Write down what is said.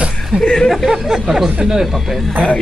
La cortina de papel.